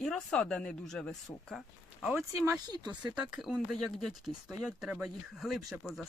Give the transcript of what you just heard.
І розсада не дуже висока. А оці махітоси, так он де як дядьки стоять, треба їх глибше.